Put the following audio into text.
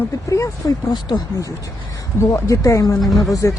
Підприємства і просто гниють. Бо дітей ми ними возити.